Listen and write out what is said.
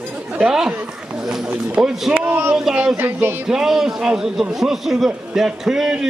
Ja? Und so wurde aus unserem Klaus, aus unserem Schlossjunge, der König.